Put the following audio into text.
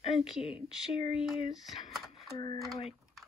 Okay, cherries for like